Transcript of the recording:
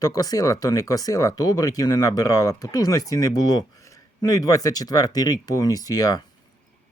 То косила, то не косила, то обертів не набирала, потужності не було. Ну і 24-й рік повністю я.